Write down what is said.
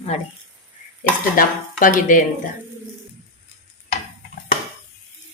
ನೋಡಿ ಎಷ್ಟು ದಪ್ಪಗಿದೆ ಅಂತ.